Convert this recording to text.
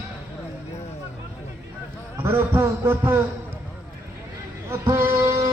আবার অপু অপু অপু।